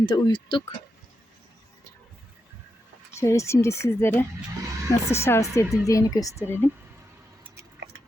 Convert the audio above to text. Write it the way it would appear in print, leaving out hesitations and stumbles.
De uyuttuk. Şöyle şimdi sizlere nasıl şarj edildiğini gösterelim.